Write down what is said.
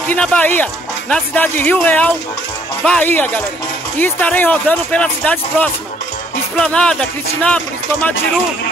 Aqui na Bahia, na cidade de Rio Real, Bahia, galera. E estarei rodando pelas cidades próximas: Esplanada, Cristinápolis, Tomatiru,